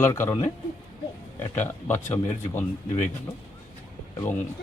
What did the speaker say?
কারণে একটা বাচ্চা মেয়ের জীবন নিভে গেল এবং।